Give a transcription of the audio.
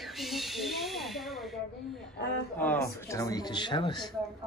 Oh, I don't know what you can show us.